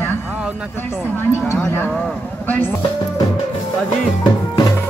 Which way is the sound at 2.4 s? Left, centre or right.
Left.